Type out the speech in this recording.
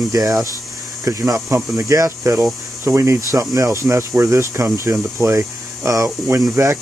gas because you're not pumping the gas pedal, so we need something else, and that's where this comes into play. When